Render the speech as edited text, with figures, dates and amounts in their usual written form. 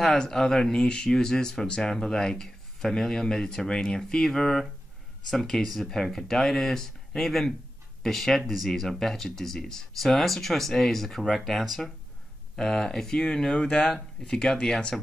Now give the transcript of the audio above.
Has other niche uses, for example, like familial Mediterranean fever, some cases of pericarditis, and even Behçet disease or Behçet disease. So answer choice A is the correct answer. If you know that, if you got the answer